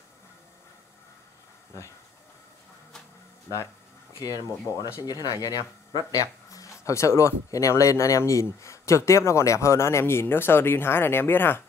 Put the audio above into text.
Đây. Đấy, khi một bộ nó sẽ như thế này nha anh em, rất đẹp thực sự luôn. Khi anh em lên anh em nhìn trực tiếp nó còn đẹp hơn nữa, anh em nhìn nước sơn rin hái là anh em biết ha.